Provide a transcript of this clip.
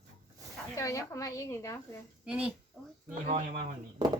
ເຈົ້າຍັບເຂົ້າມາອີກນີ້ດາເພື່ອນ. ນີ້ ນີ້ ນີ້ ພໍຍັງມາຮອດນີ້.